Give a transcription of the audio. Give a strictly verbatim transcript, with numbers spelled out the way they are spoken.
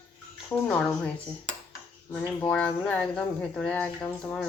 খুব নরম হয়েছে, মানে বড়াগুলো একদম ভেতরে একদম তোমার।